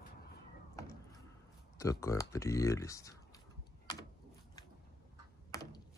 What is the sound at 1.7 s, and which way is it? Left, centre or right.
Speech, centre.